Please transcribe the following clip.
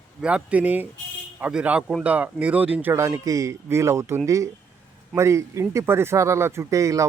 వ్యాప్తిని అవి రాకుండా నిరోధించడానికి వీలవుతుంది. మరి ఇంటి పరిసరాల చుట్టే ఇలా.